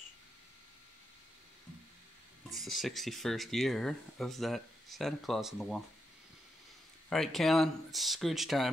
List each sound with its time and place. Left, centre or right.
2.5 s speech: centre
7.1 s speech: centre